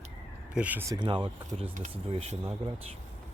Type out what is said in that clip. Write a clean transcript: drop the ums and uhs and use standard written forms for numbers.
Pierwszy sygnałek, który zdecyduję się nagrać.